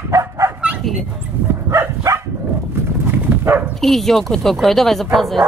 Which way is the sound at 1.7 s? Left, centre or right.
Right.